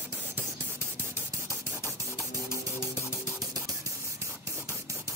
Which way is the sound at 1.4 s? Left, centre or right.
Right.